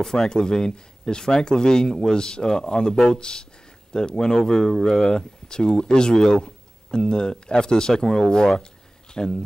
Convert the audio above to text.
Frank Levine is Frank Levine was on the boats that went over to Israel after the Second World War and